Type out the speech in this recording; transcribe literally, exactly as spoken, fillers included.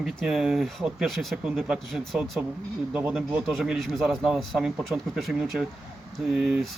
Ambitnie od pierwszej sekundy praktycznie, co, co dowodem było to, że mieliśmy zaraz na samym początku, w pierwszej minucie yy,